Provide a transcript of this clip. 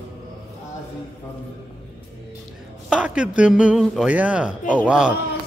Fuck at the moon. Oh yeah. Oh wow.